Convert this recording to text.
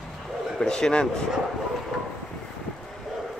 Impresionante.